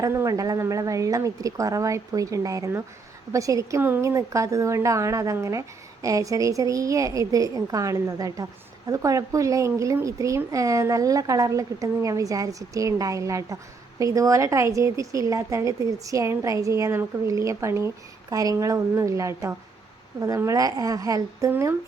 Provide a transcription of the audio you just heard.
വേറൊന്നും കൊണ്ടല്ല, നമ്മളെ വെള്ളം ഇത്തിരി കുറവായി പോയിട്ടുണ്ടായിരുന്നു. അപ്പോൾ ശരിക്കും മുങ്ങി നിൽക്കാത്തത് കൊണ്ടാണ് അതങ്ങനെ ചെറിയ ചെറിയ ഇത് കാണുന്നത് കേട്ടോ. അത് കുഴപ്പമില്ല, എങ്കിലും ഇത്രയും നല്ല കളറിൽ കിട്ടുമെന്ന് ഞാൻ വിചാരിച്ചിട്ടേ ഉണ്ടായില്ല കേട്ടോ. അപ്പോൾ ഇതുപോലെ ട്രൈ ചെയ്തിട്ടില്ലാത്തവർ തീർച്ചയായും ട്രൈ ചെയ്യാൻ, നമുക്ക് വലിയ പണി കാര്യങ്ങളൊന്നുമില്ല കേട്ടോ. അപ്പോൾ നമ്മളെ ഹെൽത്തിനും.